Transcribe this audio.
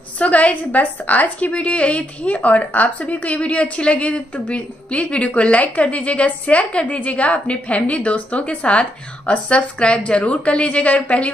So guys बस आज की वीडियो यही थी और आप सभी को ये वीडियो अच्छी लगी तो प्लीज वीडियो को लाइक कर दीजिएगा, शेयर कर दीजिएगा अपने फैमिली दोस्तों के साथ और सब्सक्राइब जरूर कर लीजिएगा अगर पहली।